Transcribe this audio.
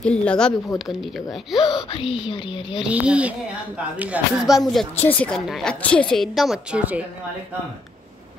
ये लगा भी बहुत गंदी जगह है। अरे अरे अरे अरे, इस बार मुझे अच्छे से करना है, अच्छे से, एकदम अच्छे से। करने वाले कम है।